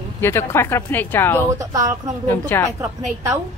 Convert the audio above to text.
យកទៅខ្វេះក្របភ្នែកចោល យកទៅដល់ក្នុងរោងទៅខ្វេះក្របភ្នែកទៅ។